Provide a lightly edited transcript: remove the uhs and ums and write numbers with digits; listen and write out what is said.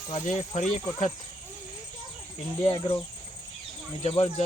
તો આજે ફરી એક વખત ઇન્ડિયા એગ્રોની જબરજસ્ત.